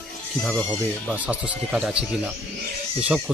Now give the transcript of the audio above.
কীভাবে হবে বা স্বাস্থ্যসাথী কার্ড আছে কি না, এসব।